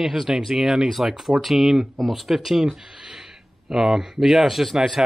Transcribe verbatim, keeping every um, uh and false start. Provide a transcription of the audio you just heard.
His name's Ian. He's like fourteen, almost fifteen. Um, but yeah, it's just nice having.